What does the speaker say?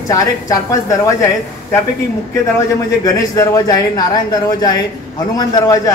चार पाच दरवाजे आहेत. त्यापैकी मुख्य दरवाजे म्हणजे गणेश दरवाजा आहे, नारायण दरवाजा आहे, हनुमान दरवाजा.